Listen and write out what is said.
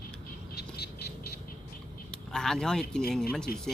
อาหารที่เราเฮ็ดกินเองนี่มันสิแซ่บ